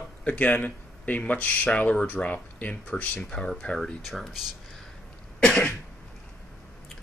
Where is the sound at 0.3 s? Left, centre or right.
Left; by 4.4 s centre.